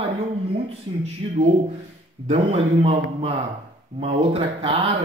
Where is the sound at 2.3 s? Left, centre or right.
Right.